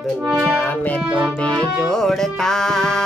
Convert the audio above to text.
दुनिया में तू बेजोड़ था।